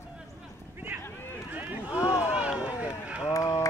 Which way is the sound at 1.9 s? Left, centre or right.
Left.